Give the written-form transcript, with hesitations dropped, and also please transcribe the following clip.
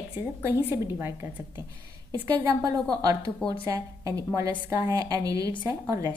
Axis, आप कहीं से भी डिवाइड कर सकते हैं। इसका एग्जांपल होगा ऑर्थोपोड्स है, मोलस्का है, एनिलिड्स है और रेस्ट।